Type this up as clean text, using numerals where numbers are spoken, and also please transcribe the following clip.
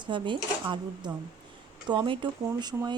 হবে আলুর দম। টমেটো কোন সময়?